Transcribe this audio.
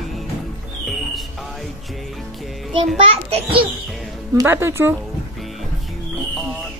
47. 47.